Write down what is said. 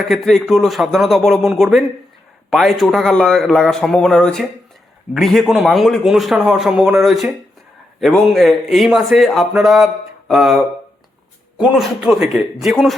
ক্ষেত্রে একটু হলেও সাবধানতা অবলম্বন করবেন। পায়ে চোটাঘাত লাগার সম্ভাবনা রয়েছে। গৃহে কোনো মাঙ্গলিক অনুষ্ঠান হওয়ার সম্ভাবনা রয়েছে এবং এই মাসে আপনারা কোনো সূত্র থেকে, যে কোনো।